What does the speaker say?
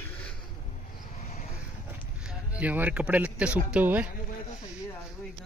ये हमारे कपड़े लत्ते सूखते हुए।